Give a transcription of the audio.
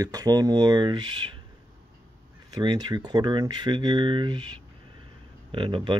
The Clone Wars 3 3/4 inch figures and a bunch.